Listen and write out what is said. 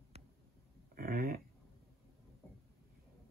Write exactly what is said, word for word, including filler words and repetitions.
All right.